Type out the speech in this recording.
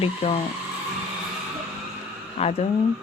பிடிக்கும். அதுவும்.